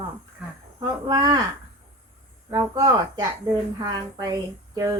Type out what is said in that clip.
ค่ะ เพราะว่าเราก็จะเดินทางไปเจอ